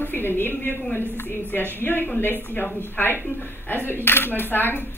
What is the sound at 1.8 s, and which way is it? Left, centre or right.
A woman's voice, left.